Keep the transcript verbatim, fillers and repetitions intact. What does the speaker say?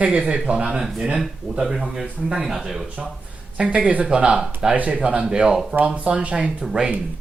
생태계에서의 변화는 얘는 오답일 확률 상당히 낮아요. 그렇죠? 생태계에서 변화, 날씨의 변화인데요. From sunshine to rain.